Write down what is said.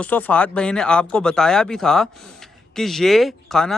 दोस्तों फ़हद भाई ने आपको बताया भी था कि ये खाना।